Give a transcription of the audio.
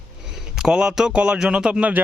কলা তো, কলার জন্য তো আপনার।